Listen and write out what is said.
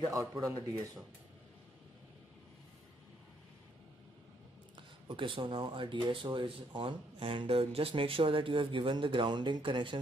The output on the DSO. Okay, so now our DSO is on, and just make sure that you have given the grounding connection.